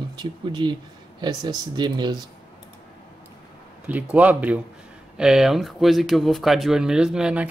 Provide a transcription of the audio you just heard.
Tipo de SSD mesmo. Clicou, abriu. A única coisa que eu vou ficar de olho mesmo é na